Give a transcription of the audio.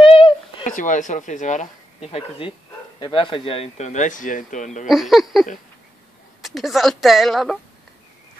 Ci vuole solo preso, guarda. Mi fai così e poi la fai girare in tondo, lei si gira in tondo così. Che saltellano.